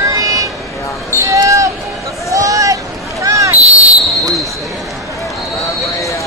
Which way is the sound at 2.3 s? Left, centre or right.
Right.